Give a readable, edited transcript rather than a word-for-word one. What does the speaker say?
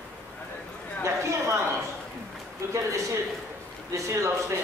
Y aquí, hermanos, yo quiero decirle a ustedes.